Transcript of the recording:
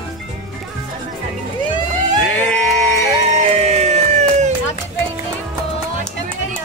Yay! Happy birthday po!